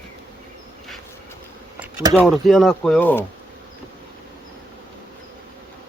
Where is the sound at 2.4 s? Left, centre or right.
Centre.